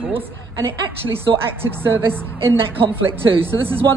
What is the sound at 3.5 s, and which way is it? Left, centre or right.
Speech, right.